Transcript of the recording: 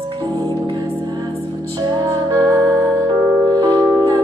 Скрипка зазвучала.